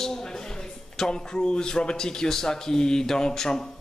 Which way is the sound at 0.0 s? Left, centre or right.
Centre.